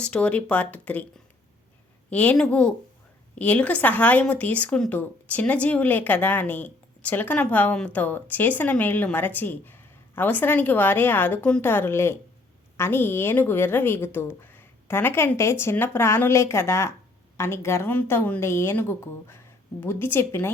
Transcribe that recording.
Story part 3. ఏనుగు ఎలుక సహాయము తీసుకుంటూ చిన్న జీవులే కదా అని చులకన భావంతో చేసిన మేళ్లు మరచి అవసరానికి వారే ఆదుకుంటారులే అని ఏనుగు విర్రవీగుతూ తనకంటే చిన్న ప్రాణులే కదా అని గర్వంతో ఉండే ఏనుగుకు బుద్ధి చెప్పిన.